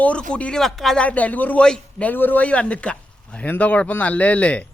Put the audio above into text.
കുടിയിൽ വെക്കാതെ delivery boy വന്നിക്ക. അതിനെന്താ കുഴപ്പം, നല്ലതല്ലേ?